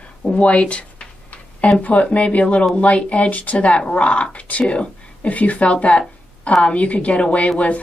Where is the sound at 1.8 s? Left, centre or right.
Left.